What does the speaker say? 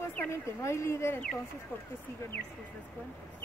Supuestamente no hay líder, entonces ¿por qué siguen estos descuentos?